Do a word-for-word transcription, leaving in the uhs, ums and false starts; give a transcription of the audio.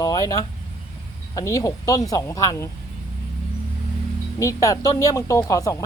ร้อยนะ อันนี้หกต้นสองพัน มีแปดต้นเนี้ยบางโตขอสอง